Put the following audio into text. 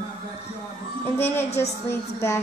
And then it just leads back.